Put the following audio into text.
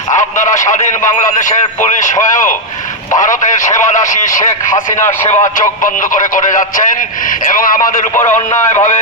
আপনারা স্বাধীন বাংলাদেশের পুলিশ হয়েও ভারতের সেবাদাসী শেখ হাসিনার সেবা চোখ বন্ধ করে করে যাচ্ছেন এবং আমাদের উপর অন্যায়ভাবে।